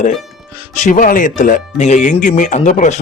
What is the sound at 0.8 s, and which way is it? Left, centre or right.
Speech, left.